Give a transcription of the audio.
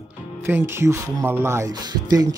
Thank you for my life. Thank.